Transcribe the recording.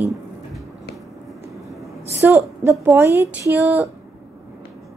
So the poet here